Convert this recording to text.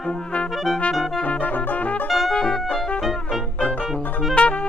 (no speech)